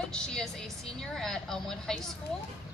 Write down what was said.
She is a senior at Elmwood High School.